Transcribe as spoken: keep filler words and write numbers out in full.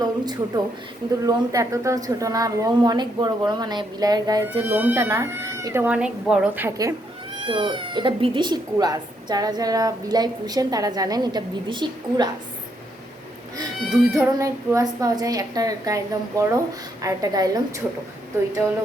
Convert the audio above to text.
লোম ছোট, কিন্তু লোম তো এতটাও ছোট না, লোম অনেক বড় বড়, মানে বিলাইয়ের গায়ে যে লোমটা না, এটা অনেক বড় থাকে। তো এটা বিদেশি কুরাস, যারা যারা বিলাই পুষেন তারা জানেন এটা বিদেশি কুরাস। দুই ধরনের কুরাস পাওয়া যায়, একটা গায়ের লোম বড় আর একটা গায়ের লোম ছোট। তো এটা হলো।